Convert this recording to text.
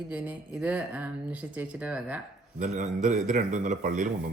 ജുനി, ഇത് നിഷ ചേച്ചിയുടെ വക. ഇത് രണ്ടും ഇന്നലെ പള്ളിയിൽ കൊണ്ടുവന്നു.